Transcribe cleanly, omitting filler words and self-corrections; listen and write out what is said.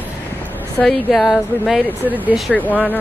So you guys, we made it to the District Winery.